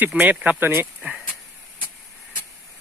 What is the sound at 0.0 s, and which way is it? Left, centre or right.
Speech, centre.